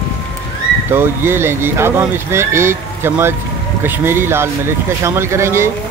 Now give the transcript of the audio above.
तो ये लें जी, अब हम इसमें 1 चम्मच कश्मीरी लाल मिर्च का शामिल करेंगे।